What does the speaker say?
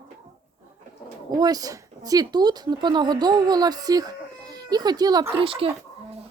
Ось ці тут понагодовувала всіх. І хотіла б трішки.